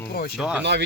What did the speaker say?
Проще. Да. І навіть.